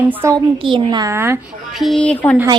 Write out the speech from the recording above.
งส้มกินนะ พี่คนไทย